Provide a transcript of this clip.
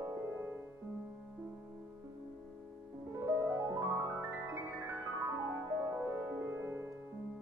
(no speech)